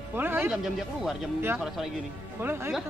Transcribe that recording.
Boleh, ayo. Jam-jam dia keluar, jam sore-sore gini. Boleh, ayo kita.